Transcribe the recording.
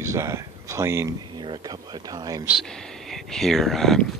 He's playing here a couple of times here.